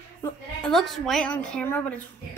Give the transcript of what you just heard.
It looks white on camera, but it's